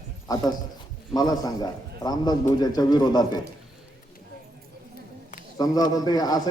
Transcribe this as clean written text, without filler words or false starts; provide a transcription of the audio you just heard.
आता मला सांगा, रामदास भाऊ ज्याच्या विरोधात आहे, समजा आता ते असं.